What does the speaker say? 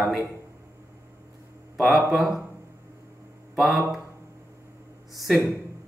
Papa, pap, sin.